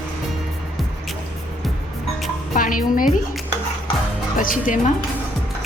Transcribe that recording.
પાણી ઉમેરી પછી તેમાં.